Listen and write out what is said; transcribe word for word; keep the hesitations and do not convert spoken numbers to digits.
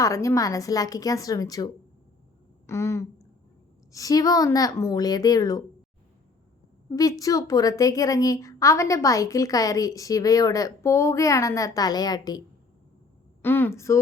പറഞ്ഞ് മനസ്സിലാക്കിക്കാൻ ശ്രമിച്ചു. ഉം. ശിവ ഒന്ന് മൂളിയതേയുള്ളൂ. വിച്ചു പുറത്തേക്കിറങ്ങി അവന്റെ ബൈക്കിൽ കയറി ശിവയോട് പോവുകയാണെന്ന് തലയാട്ടി. ഉം.